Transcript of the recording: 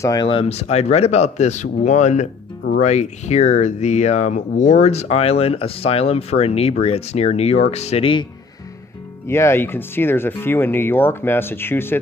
Asylums. I'd read about this one right here, the Ward's Island Asylum for Inebriates near New York City. Yeah, you can see there's a few in New York, Massachusetts.